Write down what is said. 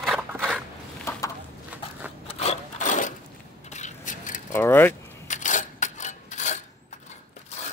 All right.